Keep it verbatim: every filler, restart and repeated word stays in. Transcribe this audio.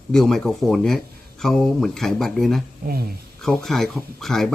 Real Microphone เนี่ยเขาเหมือนขายบัตรด้วยนะ อืม เขาขายขาย